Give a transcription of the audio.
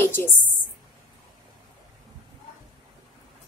Ages.